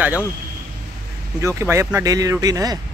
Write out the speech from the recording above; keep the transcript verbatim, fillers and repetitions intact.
आ जाऊँ, जो कि भाई अपना डेली रूटीन है।